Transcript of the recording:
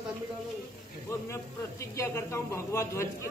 और मैं प्रतिज्ञा करता हूँ भगवा ध्वज की।